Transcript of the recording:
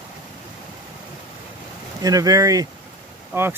In a very